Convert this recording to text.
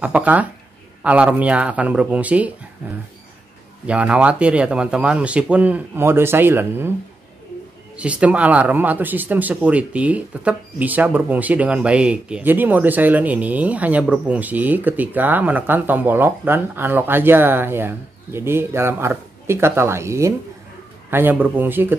Apakah alarmnya akan berfungsi? Nah, jangan khawatir ya teman-teman, meskipun mode silent, sistem alarm atau sistem security tetap bisa berfungsi dengan baik ya. Jadi mode silent ini hanya berfungsi ketika menekan tombol lock dan unlock aja ya. Jadi dalam arti kata lain, hanya berfungsi